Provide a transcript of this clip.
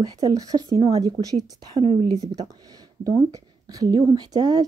حتى الآخر، sinon غادي كلشي يتطحن ويولي زبدة. Donc نخليوهم حتى.